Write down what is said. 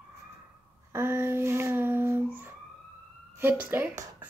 I have Hipster.